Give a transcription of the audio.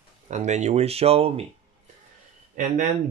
And then you will show me. And then